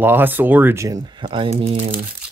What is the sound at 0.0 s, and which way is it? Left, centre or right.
Speech, right.